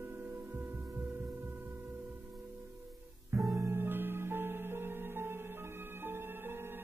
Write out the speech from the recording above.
(no speech)